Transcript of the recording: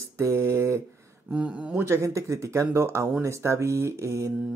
Mucha gente criticando a un Stavi en